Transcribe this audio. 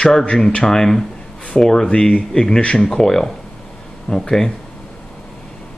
Charging time for the ignition coil. Okay.